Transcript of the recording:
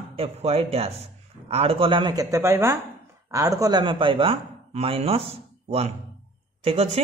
F Y dash। Add କଲେ ଆମେ କେତେ ପାଇବା? ଆଡ଼୍ କଲେ ଆମେ ପାଇବା -1। ଠିକ୍ ଅଛି।